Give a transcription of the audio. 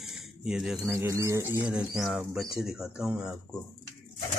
ये देखने के लिए। ये देखें आप, बच्चे दिखाता हूँ मैं आपको।